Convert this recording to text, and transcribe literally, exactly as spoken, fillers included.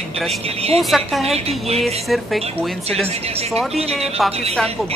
Interest में। हो सकता है कि ये सिर्फ एक कोइंसिडेंस हो। सऊदी ने पाकिस्तान को।